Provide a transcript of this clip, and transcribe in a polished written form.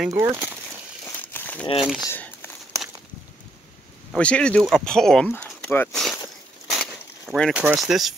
Bangor, and I was here to do a poem, but I ran across this.